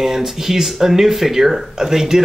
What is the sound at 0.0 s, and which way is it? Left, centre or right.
Speech, centre.